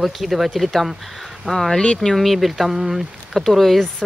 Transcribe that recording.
Выкидывать, или там летнюю мебель, там, которую из